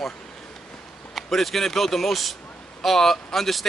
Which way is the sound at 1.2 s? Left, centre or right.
Centre.